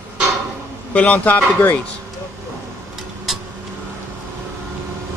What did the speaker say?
Put it on top of the grease.